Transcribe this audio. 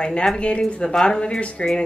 By navigating to the bottom of your screen and